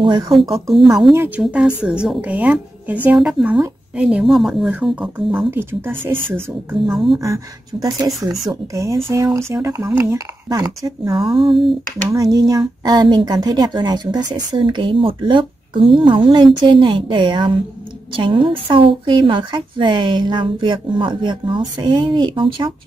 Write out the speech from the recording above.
Người không có cứng móng nhá, chúng ta sử dụng cái gel đắp móng ấy. Đây, nếu mà mọi người không có cứng móng thì chúng ta sẽ sử dụng cứng móng, chúng ta sẽ sử dụng cái gel đắp móng này nhá. Bản chất nó là như nhau. Mình cảm thấy đẹp rồi này, chúng ta sẽ sơn cái một lớp cứng móng lên trên này để tránh sau khi mà khách về làm việc mọi việc nó sẽ bị bong tróc.